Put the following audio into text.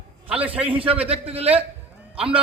তাহলে সেই হিসাবে দেখতে গেলে আমরা।